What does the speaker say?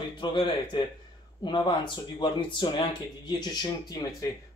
Troverete un avanzo di guarnizione anche di 10 cm.